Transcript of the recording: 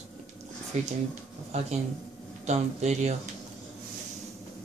Freaking fucking dumb video.